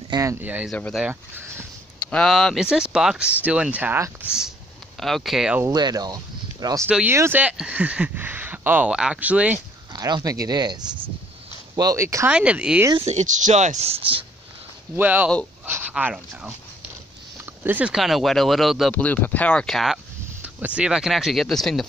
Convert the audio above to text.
And yeah, he's over there. Is this box still intact? Okay, a little. But I'll still use it! Oh, actually, I don't think it is. Well, it kind of is. It's just, well, I don't know. This is kind of wet a little, the blue propeller cap. Let's see if I can actually get this thing to